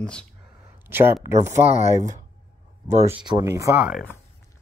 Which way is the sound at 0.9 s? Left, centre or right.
Centre.